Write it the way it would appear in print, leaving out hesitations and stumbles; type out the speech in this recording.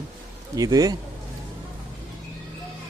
இது.